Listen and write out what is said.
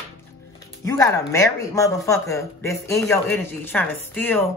You got a married motherfucker that's in your energy trying to steal.